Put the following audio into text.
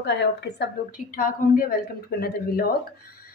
I hope कि सब लोग ठीक ठाक होंगे। Welcome to another vlog.